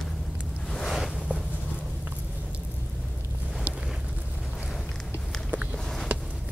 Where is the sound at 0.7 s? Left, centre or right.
Centre.